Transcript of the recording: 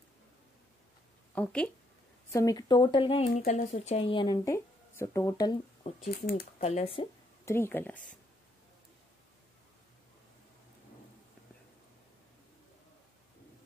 Okay, so మీకు టోటల్గా ఎన్ని కలర్స్ వచ్చాయి అని అంటే, సో టోటల్ వచ్చేసి మీకు కలర్స్ 3 కలర్స్.